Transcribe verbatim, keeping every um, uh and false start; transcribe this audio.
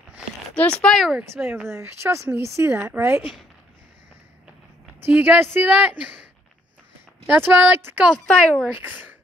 There's fireworks way over there. Trust me, you see that, right? Do you guys see that? That's what I like to call fireworks.